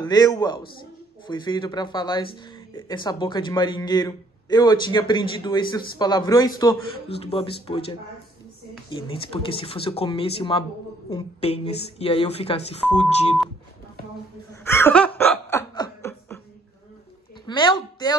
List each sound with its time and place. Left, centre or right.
0.0 s speech: centre
9.1 s speech: centre
14.5 s laughter: centre
17.5 s a sound: centre